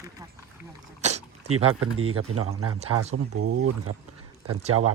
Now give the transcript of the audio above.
ที่พักเป็นดีครับพี่น้องน้ำท่าสมบูรณ์ครับท่านเจ้าว่า